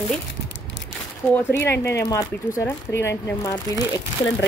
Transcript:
అండి. 399 MRP చూసారా, 399 MRP. ఇది ఎక్సలెంట్.